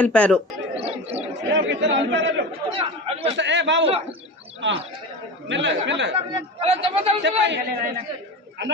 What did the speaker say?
తెలిపారు.